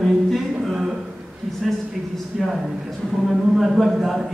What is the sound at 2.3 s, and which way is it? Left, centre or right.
A man's voice, centre.